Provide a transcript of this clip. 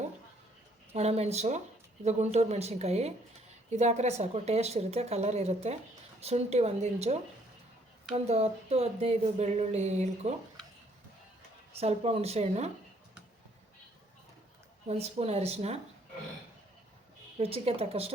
ಒಣಮೆಣಸು, ಇದು ಗುಂಟೂರು ಮೆಣಸಿನ್ಕಾಯಿ. ಇದು ಹಾಕಿದ್ರೆ ಸಾಕು, ಟೇಸ್ಟ್ ಇರುತ್ತೆ, ಕಲರ್ ಇರುತ್ತೆ. ಶುಂಠಿ 1 ಇಂಚು, ಒಂದು 10-15 ಬೆಳ್ಳುಳ್ಳಿ ಇಳ್ಕು, ಸ್ವಲ್ಪ ಹುಣಸೆಹಣ್ಣು, 1 ಸ್ಪೂನ್ ಅರಿಶಿನ, ರುಚಿಗೆ ತಕ್ಕಷ್ಟು.